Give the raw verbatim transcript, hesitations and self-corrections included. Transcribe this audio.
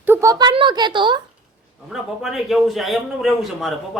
તું પપ્પાને ન કહેતો હો. હમણાં પપ્પાને કેવું છે, આ એમનું રહેવું છે મારે પપ્પા.